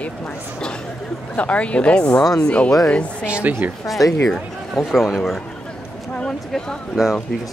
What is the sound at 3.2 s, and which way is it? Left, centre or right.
Speech, right.